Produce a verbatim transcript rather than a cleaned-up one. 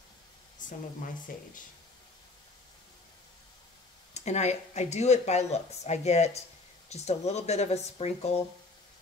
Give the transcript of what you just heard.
Some of my sage. And I, I do it by looks. I get just a little bit of a sprinkle.